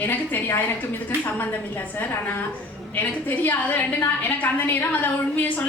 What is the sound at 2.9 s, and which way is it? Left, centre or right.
A woman's voice, left.